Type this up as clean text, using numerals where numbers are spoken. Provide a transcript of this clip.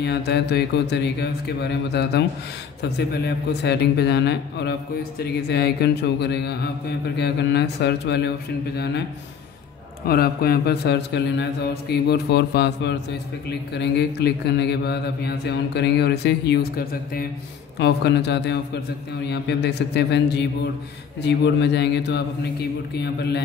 आता है तो एक और तरीका है, उसके बारे में बताता हूँ। सबसे पहले आपको सेटिंग पे जाना है और आपको इस तरीके से आइकन शो करेगा। आपको यहाँ पर क्या करना है, सर्च वाले ऑप्शन पे जाना है और आपको यहाँ पर सर्च कर लेना है source keyboard for password. तो इस पर क्लिक करेंगे। क्लिक करने के बाद आप यहाँ से ऑन करेंगे और इसे यूज़ कर सकते हैं। ऑफ़ करना चाहते हैं ऑफ़ कर सकते हैं। और यहाँ पे आप देख सकते हैं फ्रेंड जी बोर्ड में जाएंगे तो आप अपने कीबोर्ड के यहाँ पर।